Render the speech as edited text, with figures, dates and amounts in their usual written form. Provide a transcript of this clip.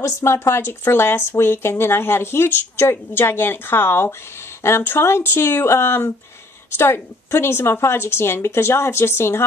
Was my project for last week, and then I had a huge gigantic haul, and I'm trying to start putting some more projects in because y'all have just seen.